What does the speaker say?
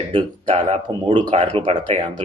దాదాపు 3 కార్లు పడతాయి. అందులో.